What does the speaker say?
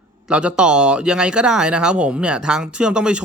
เราจะต่อยังไงก็ได้นะครับผมเนี่ยทางเชื่อมต้องไปช